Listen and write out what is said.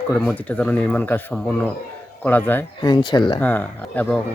করে মসজিদটা যেন নির্মাণ কাজ সম্পূর্ণ করা যায়। হ্যাঁ, ইনশাল্লাহ। হ্যাঁ, এবং।